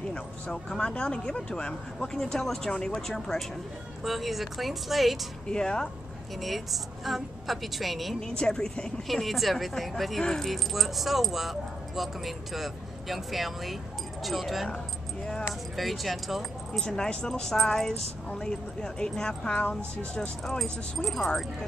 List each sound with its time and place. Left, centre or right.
0.5 s speech: centre
5.5 s speech: centre
6.4 s speech: centre
8.2 s speech: centre
9.0 s speech: centre
15.7 s speech: centre
16.8 s speech: centre
20.2 s speech: centre